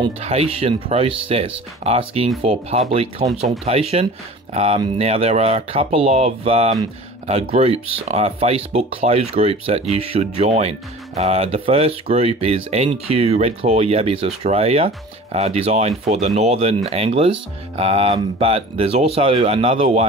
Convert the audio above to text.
Consultation process, asking for public consultation. Now there are a couple of groups, Facebook closed groups that you should join. The first group is NQ Redclaw Yabbies Australia, designed for the northern anglers. But there's also another one.